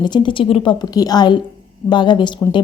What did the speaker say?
చింత చిగురు పప్పుకి ఆయిల్ బాగా వేసుకుంటే.